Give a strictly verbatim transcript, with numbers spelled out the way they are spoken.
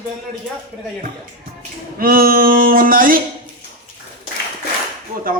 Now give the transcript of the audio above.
വിരലടിക്കുക, പിന്നെ കൈയടിക്കുക. ഉം, ഒന്നായി. ഓ.